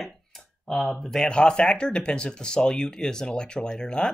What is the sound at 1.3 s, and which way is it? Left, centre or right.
Speech, centre.